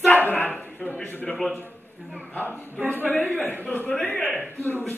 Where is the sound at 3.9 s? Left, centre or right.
Left.